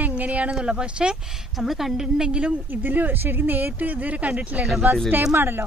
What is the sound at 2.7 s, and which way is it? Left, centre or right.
Speech, right.